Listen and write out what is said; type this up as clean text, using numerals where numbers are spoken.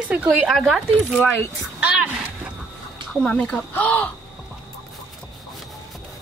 Basically, I got these lights. Oh, my makeup.